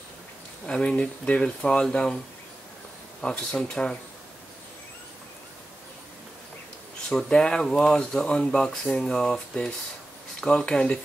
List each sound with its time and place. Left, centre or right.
0.7 s speech: centre
3.2 s speech: centre
7.1 s speech: centre